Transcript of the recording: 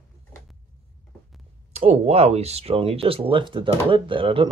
Oh wow, he's strong. He just lifted that lid there. I don't